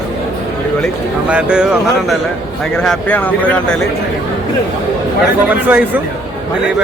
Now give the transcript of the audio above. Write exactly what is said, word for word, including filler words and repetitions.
അടിപൊളി, നന്നായിട്ട് വന്നിട്ടുണ്ടല്ലേ. ഭയങ്കര ഹാപ്പിയാണ് നമ്മൾ കണ്ടതിൽ. പെർഫോമൻസ് വൈസും ദിലീപ്.